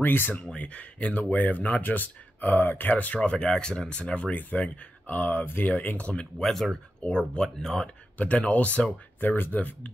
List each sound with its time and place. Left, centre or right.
0.0 s speech: left
0.4 s speech: left
3.2 s speech: left
6.4 s speech: centre
7.0 s speech: left
7.3 s speech: centre
8.2 s speech: left
9.2 s speech: left